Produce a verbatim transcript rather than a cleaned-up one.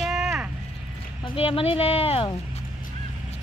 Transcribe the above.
มาเบียร์มานี่แล้ว